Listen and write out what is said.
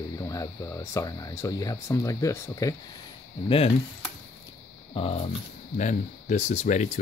You don't have soldering iron, so you have something like this, okay? And then this is ready to